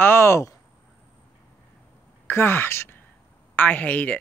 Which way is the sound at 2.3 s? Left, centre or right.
Left.